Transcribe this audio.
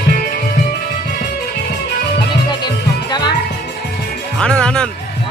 તમે બધા કેમ છો? મજામાં? આનંદ આનંદ.